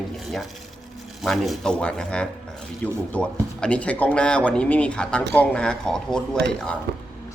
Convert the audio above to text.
อย่างเงี้ย มาหนึ่งตัวนะฮะวิทยุหนึ่งตัว อันนี้ใช้กล้องหน้าวันนี้ไม่มีขาตั้งกล้องนะฮะขอโทษด้วย